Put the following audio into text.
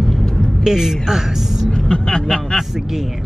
It's us once again.